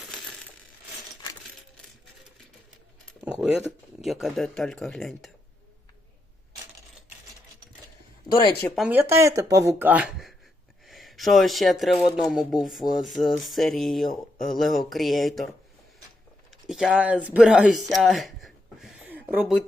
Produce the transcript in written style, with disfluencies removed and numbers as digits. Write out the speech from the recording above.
Ого, яка деталька, гляньте. До речі, пам'ятаєте павука? Що ще три в одному був з серії Lego Creator? Я збираюся робити.